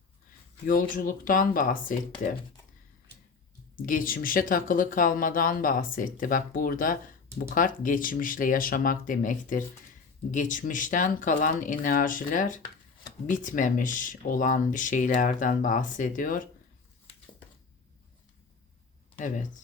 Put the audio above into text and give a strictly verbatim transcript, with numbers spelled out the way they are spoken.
Yolculuktan bahsetti. Geçmişe takılı kalmadan bahsetti. Bak burada bu kart geçmişle yaşamak demektir. Geçmişten kalan enerjiler, bitmemiş olan bir şeylerden bahsediyor. Evet.